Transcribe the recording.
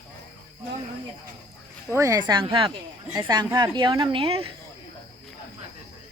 โอ้ยให้สร้างภาพ ให้สร้างภาพเดียวนำเนี้ย